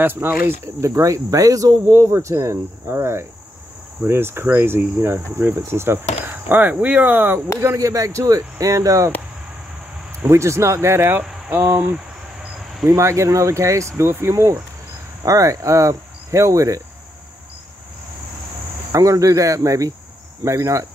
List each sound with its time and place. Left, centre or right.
0.0 s speech: right
0.5 s speech: right
6.5 s speech: right
7.6 s speech: right
10.2 s speech: right
12.8 s speech: right
18.9 s speech: right